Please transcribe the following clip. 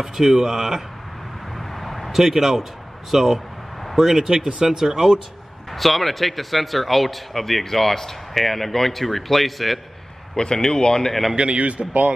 To take it out. So we're going to take the sensor out. So I'm going to take the sensor out of the exhaust and I'm going to replace it with a new one, and I'm going to use the bung.